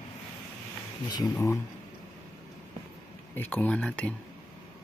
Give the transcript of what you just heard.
Ignition on. I-command natin.